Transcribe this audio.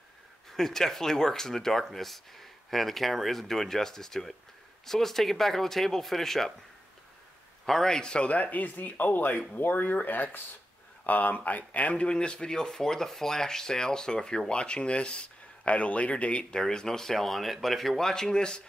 It definitely works in the darkness, and the camera isn't doing justice to it. So let's take it back on the table, finish up. All right, so that is the Olight WarriorX. I am doing this video for the flash sale, so if you're watching this at a later date, there is no sale on it. But if you're watching this